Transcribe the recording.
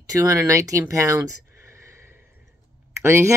219 pounds. And he